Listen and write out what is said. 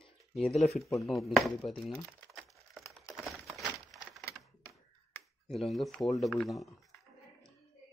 எதில் ஃபிட் பண்ணணும் அப்படின்னு சொல்லி பார்த்தீங்கன்னா, இதில் வந்து ஃபோல்டபுள் தான்.